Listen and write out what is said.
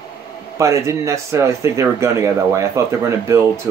But I didn't necessarily think they were going to go that way. I thought they were going to build to